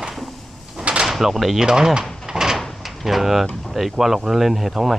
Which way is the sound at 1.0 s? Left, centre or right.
Centre.